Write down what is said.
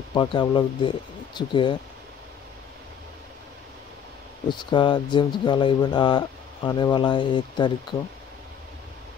पाके आप लोग दे चुके हैं। उसका जेम्स गाला इवेंट आने वाला है 1 तारीख को।